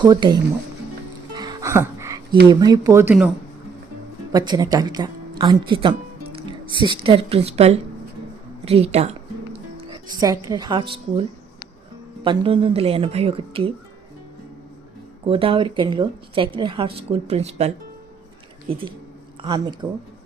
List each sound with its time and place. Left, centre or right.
0.0 s speech: centre
1.4 s music: centre
2.5 s speech: centre
4.3 s a woman's voice: centre
15.3 s a woman's voice: right
18.7 s a woman's voice: right